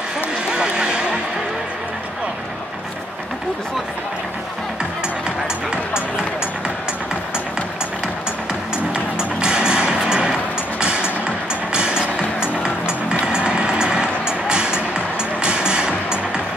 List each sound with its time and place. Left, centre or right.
0.5 s vehicle: centre
9.4 s music: right
13.3 s music: right